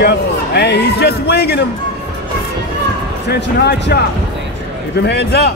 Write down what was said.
Hey, he's just winging him. Attention, high chop. Keep them hands up.